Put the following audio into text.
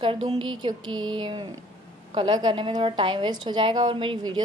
कर दूँगी क्योंकि कलर करने में थोड़ा टाइम वेस्ट हो जाएगा और मेरी वीडियो।